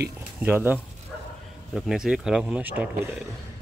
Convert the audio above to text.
ज़्यादा रखने से ये ख़राब होना स्टार्ट हो जाएगा।